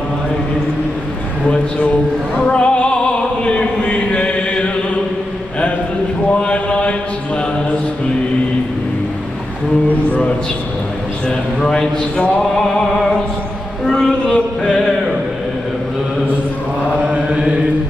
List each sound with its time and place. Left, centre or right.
2.4 s music: left
3.4 s chant: left
6.4 s mantra: left
11.2 s a man's voice: centre
13.8 s a sound: centre
14.7 s music: centre